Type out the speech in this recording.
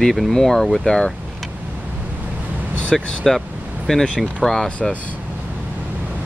Even more with our 6-step finishing process.